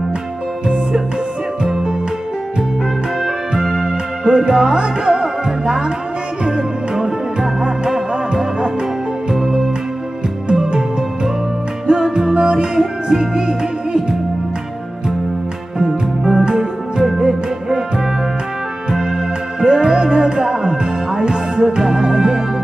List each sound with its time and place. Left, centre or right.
3.5 s music: centre
4.2 s music: right
10.5 s music: right
12.0 s music: right
15.8 s music: right
18.9 s organ: right
19.6 s music: right